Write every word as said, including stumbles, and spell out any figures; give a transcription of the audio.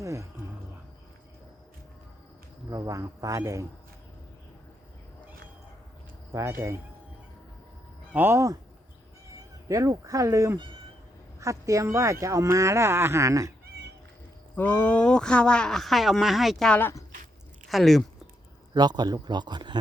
อต้องระวัง ระวังฟ้าแดง ฟ้าแดง อ๋อ เดี๋ยวลูกข้าลืม ข้าเตรียมว่าจะเอามาแล้วอาหารน่ะ โอ้ข้าว่าข้าเอามาให้เจ้าละ ข้าลืม รอก่อนลูกรอก่อน